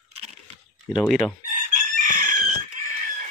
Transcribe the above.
Chứ đâu ít đâu.